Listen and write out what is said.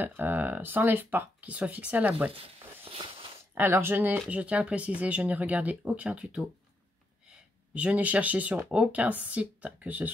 s'enlève pas, qu'il soit fixé à la boîte. Alors, je tiens à le préciser, je n'ai regardé aucun tuto. Je n'ai cherché sur aucun site, que ce